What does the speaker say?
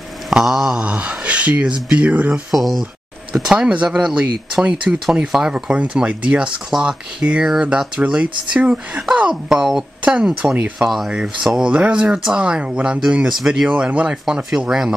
Ah, she is beautiful. The time is evidently 22:25 according to my DS clock here. That relates to about 10:25. So there's your time when I'm doing this video and when I want to feel random.